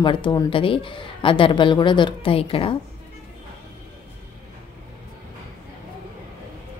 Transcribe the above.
పడుతూ ఉంటుంది. ఆ దర్బలు కూడా దొరుకుతాయి ఇక్కడ.